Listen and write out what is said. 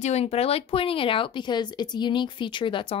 Doing, but I like pointing it out because it's a unique feature that's